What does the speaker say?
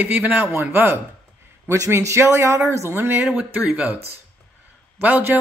Even at 1 vote, which means Jelly Otter is eliminated with 3 votes. Well,